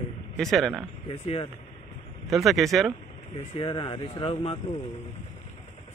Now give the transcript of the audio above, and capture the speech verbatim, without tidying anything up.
కేసీఆరేనా? కేసీఆర్. తెలుసా కేసీఆర్? కేసీఆర్, హరీష్ రావు మాకు.